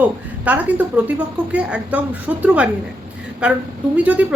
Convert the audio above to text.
তারা কিন্তু প্রতিপক্ষকে একদম শত্রু বানিয়ে নেয়। কারণ তুমি যদি